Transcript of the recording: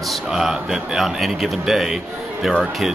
That on any given day there are kids.